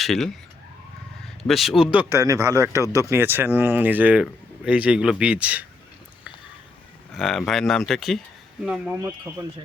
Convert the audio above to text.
শীল বেশ উদ্যোক্তা, উনি ভালো একটা উদ্যোগ নিয়েছেন নিজে। এই যে এগুলো বীজ। ভাইয়ের নামটা কি? নাম মোহাম্মদ খোকন শেখ।